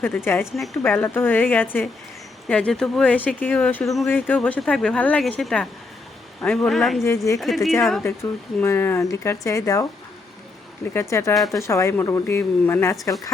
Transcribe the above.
খেতে চাইছে না, একটু বেলা তো হয়ে গেছে, যে তবুও এসে কি শুধু মুখে কেউ বসে থাকবে, ভাল লাগে সেটা? আমি বললাম যে যে খেতে চায় অন্তত একটু লিকার চাই দাও। লিকার চাটা তো সবাই মোটামুটি মানে আজকাল।